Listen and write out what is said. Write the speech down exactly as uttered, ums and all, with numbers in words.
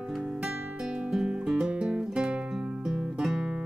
(no speech)